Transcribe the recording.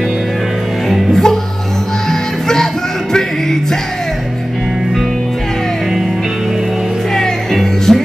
Well, I'd rather be dead. Dead. Dead.